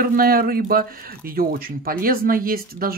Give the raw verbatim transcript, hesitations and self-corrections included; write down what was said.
Жирная рыба, ее очень полезно есть даже.